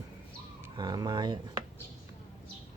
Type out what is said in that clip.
หาไม้